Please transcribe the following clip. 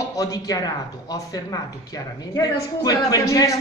Ho dichiarato, ho affermato chiaramente quel gesto.